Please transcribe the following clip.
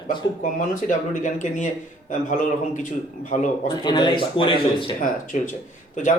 বা খুব কম মানুষই WD জ্ঞানকে নিয়ে ভালো রকম কিছু ভালো অস্ত্র দেয় বা করে চলছে। হ্যাঁ, চলছে। তো যার